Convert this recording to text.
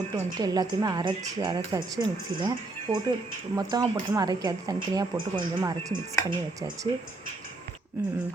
போட்டு வந்துட்டு எல்லாத்தையுமே அரைச்சாச்சு. மிக்சியில் போட்டு மொத்தமாக போட்டோமா அரைக்காது, தனித்தனியாக போட்டு கொஞ்சமாக அரைச்சி மிக்ஸ் பண்ணி வச்சாச்சு.